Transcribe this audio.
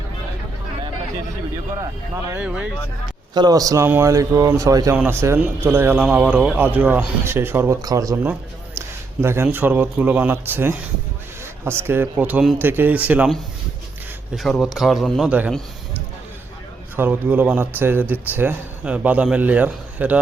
Hello, আসসালামু আলাইকুম, সবাই কেমন আছেন? চলে গেলাম আবারও আজোয়া সেই শরবত খাওয়ার জন্য। দেখেন শরবতগুলো বানাচ্ছে। আজকে প্রথম থেকেই ছিলাম এই শরবত খাওয়ার জন্য। দেখেন শরবতগুলো বানাচ্ছে, যে দিচ্ছে বাদামের লেয়ার। এটা।